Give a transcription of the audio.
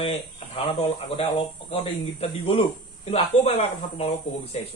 ধাৰণাটো অলপ আগতে ইংগিত এটা দি গ'লো, কিন্তু আকৌ এবাৰ কথা তোমালোকক ক'ব বিচাৰিছো।